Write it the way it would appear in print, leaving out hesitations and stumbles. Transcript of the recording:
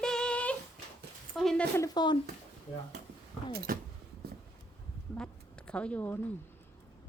ดีก็เห็นแต่ telefon. Ja. เออบัตรเขาอยู่นี่